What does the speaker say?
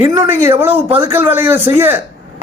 இன்னும் நீங்க எவ்வளவு பதுக்கல் வேலைகளை செய்ய